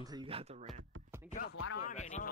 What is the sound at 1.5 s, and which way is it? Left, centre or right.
Speech, left.